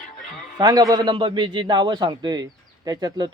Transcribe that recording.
सांगा बरं नंबर, मी जी नावं सांगतोय त्याच्यातलं.